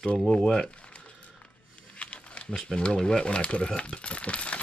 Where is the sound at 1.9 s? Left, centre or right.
Left.